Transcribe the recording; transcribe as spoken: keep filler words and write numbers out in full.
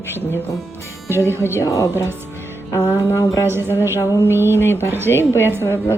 Poprzedniego, jeżeli chodzi o obraz. A na obrazie zależało mi najbardziej, bo ja całe vlogi